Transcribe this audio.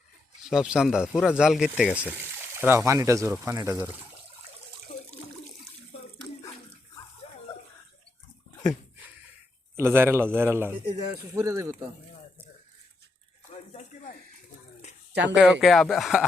সব চান্দা, পুরা জাল গেতে গেছে। রাও, পানিটা জোরক, পানিটা জোরক। যাইরা লাও, যাইরা লাও। ওকে ওকে।